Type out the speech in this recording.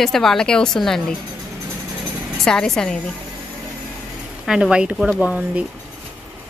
చేస్తే వాళ్ళకే వస్తుందండి శారీస్ అనేది. అండ్ వైట్ కూడా బాగుంది.